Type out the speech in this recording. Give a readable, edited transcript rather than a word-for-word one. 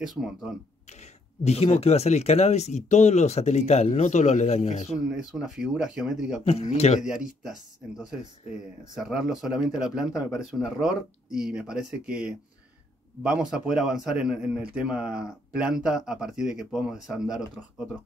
Es un montón. Dijimos que iba a ser el cannabis y todo lo satelital, no todo lo aledaño a eso. Es una figura geométrica con miles de aristas. Entonces, cerrarlo solamente a la planta me parece un error y me parece que vamos a poder avanzar en el tema planta a partir de que podamos desandar otros.